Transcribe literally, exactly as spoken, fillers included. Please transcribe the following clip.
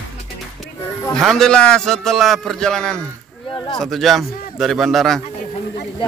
Alhamdulillah, setelah perjalanan satu jam dari bandara.